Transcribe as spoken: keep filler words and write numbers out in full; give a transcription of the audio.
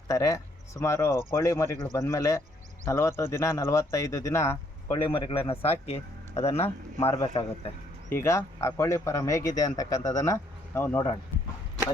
ಸುಮಾರು ಕೋಳಿ ಮರಿಗಳು ಬಂದಮೇಲೆ ನಲವತ್ತು ದಿನ, ನಲವತ್ತೈದು ದಿನ ಕೋಳಿ ಮರಿಗಳನ್ನು ಸಾಕಿ ಅದನ್ನು ಮಾರಬೇಕಾಗುತ್ತೆ. ಈಗ ಆ ಕೋಳಿ ಫಾರಂ ಹೇಗಿದೆ ಅಂತಕ್ಕಂಥದ್ದನ್ನು ನಾವು ನೋಡೋಣ.